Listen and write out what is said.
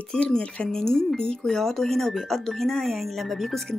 كتير من الفنانين بيجوا يقعدوا هنا وبيقضوا هنا، يعني لما بيجوا اسكندرية.